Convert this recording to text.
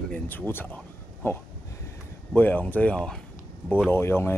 免除草，吼，尾仔用这吼无路用的。